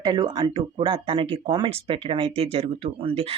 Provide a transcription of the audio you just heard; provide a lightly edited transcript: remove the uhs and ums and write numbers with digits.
అంటూ కూడా తనకి కామెంట్స్ పెట్టడం అయితే జరుగుతూ ఉంది.